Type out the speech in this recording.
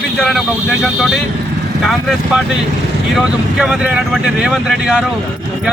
ఒక ఉద్దేశంతో కాంగ్రెస్ పార్టీ ఈరోజు ముఖ్యమంత్రి అయినటువంటి రేవంత్ రెడ్డి గారు.